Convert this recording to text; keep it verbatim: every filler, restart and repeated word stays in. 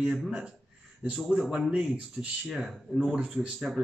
Admit is all that one needs to share in order to establish.